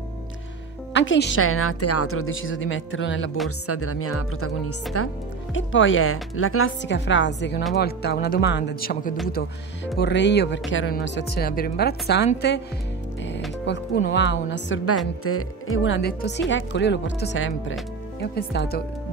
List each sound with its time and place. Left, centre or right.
0.9 s speech: left
3.4 s a woman's voice: left
13.9 s a woman's voice: left